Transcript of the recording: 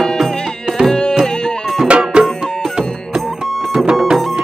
(no speech)